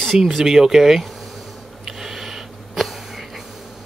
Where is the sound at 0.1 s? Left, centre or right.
Centre.